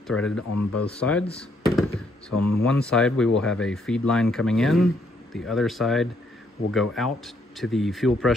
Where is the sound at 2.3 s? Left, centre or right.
Left.